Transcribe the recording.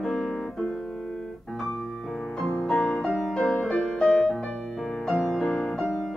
(no speech)